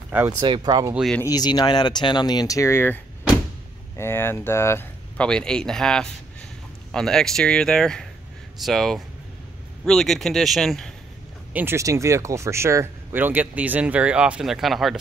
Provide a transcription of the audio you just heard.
I would say probably an easy 9 out of 10 on the interior, and probably an 8.5 on the exterior there. So really good condition, interesting vehicle for sure. We don't get these in very often. They're kind of hard to